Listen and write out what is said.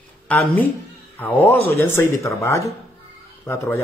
Ami, aos, odja N sai di tarbadju, ba tarbadja.